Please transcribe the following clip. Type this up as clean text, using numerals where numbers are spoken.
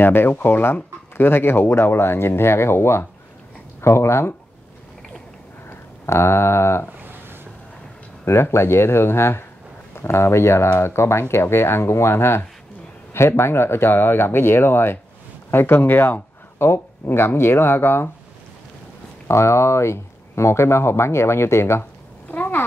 Nhà bé Út khô lắm, cứ thấy cái hũ ở đâu là nhìn theo cái hũ à, khô lắm. Rất là dễ thương ha. Bây giờ là có bán kẹo kia ăn cũng ngoan ha. Hết bánh rồi. Ôi trời ơi, gặm cái dĩa luôn rồi. Thấy cưng ghê không? Út gặm cái dĩa luôn hả con? Trời ơi, một cái bao hộp bánh vậy bao nhiêu tiền con? Đó là.